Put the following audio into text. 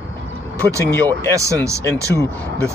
Putting your essence into the